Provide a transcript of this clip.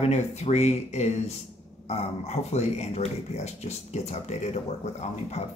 Avenue 3 is hopefully Android APS just gets updated to work with OmniPub